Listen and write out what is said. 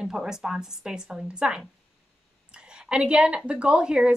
Input response space filling design. And again, the goal here is